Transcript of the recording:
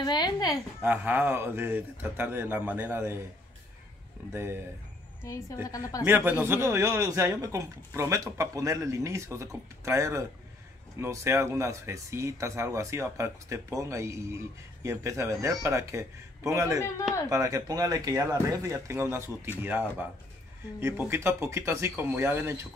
Vende. Ajá, de tratar de la manera de Mira, pues nosotros, yo, o sea, yo me comprometo para ponerle el inicio, o sea, traer, no sé, algunas fresitas, algo así, ¿va? Para que usted ponga y empiece a vender, para que póngale que ya la refri ya tenga una su utilidad, va. Y poquito a poquito, así como ya venden chocolate.